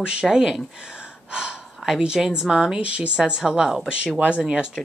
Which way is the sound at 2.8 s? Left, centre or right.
Right.